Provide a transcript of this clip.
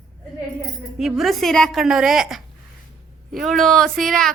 ಇಬ್ರು ಸೀರೆ ಹಾಕೊಂಡವ್ರೆ. ಇವಳು ಸೀರೆ.